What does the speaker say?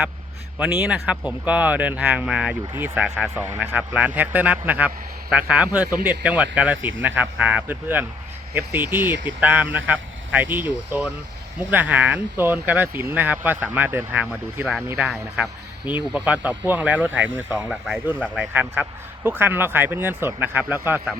วันนี้นะครับผมก็เดินทางมาอยู่ที่สาขา2นะครับร้านแท็กเตอร์นัทนะครับสาขาอำเภอสมเด็จจังหวัดกาฬสินธุ์นะครับพาเพื่อนๆ FC ที่ติดตามนะครับใครที่อยู่โซนมุกดาหารโซนกาฬสินธุ์นะครับ ก็สามารถเดินทางมาดูที่ร้านนี้ได้นะครับ มีอุปกรณ์ต่อพ่วงและรถไถมือสองหลากหลายรุ่นหลากหลายคันครับทุกคันเราขายเป็นเงินสดนะครับแล้วก็สาม